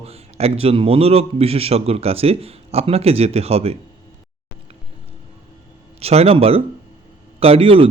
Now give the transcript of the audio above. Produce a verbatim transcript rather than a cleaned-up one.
একজন মনোরোগ বিশেষজ্ঞর কাছে আপনাকে যেতে হবে। ছয় নম্বর, কার্ডিওলজি।